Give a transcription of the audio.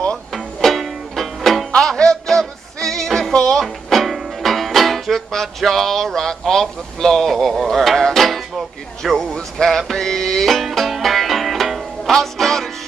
I had never seen before. Took my jaw right off the floor. Smoky Joe's Cafe. I started.